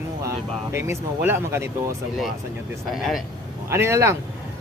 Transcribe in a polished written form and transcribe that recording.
Diba? Kay mismo wala man kanito sa Dili. mga sa New Testament. Ay, Oh, ano na lang.